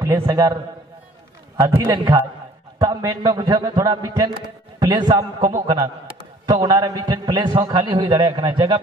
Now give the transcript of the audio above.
Place अगर अधि लेनखाय ता मेन में बुझाव में थोड़ा मिटन प्लेस आम कमोग कना तो ओनारे मिटन प्लेस हो खाली हुई दाड़ेयाग कना जगह।